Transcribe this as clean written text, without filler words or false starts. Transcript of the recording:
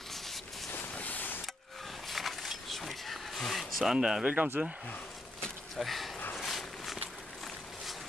Sweet. Sådan der. Velkommen til. Tak.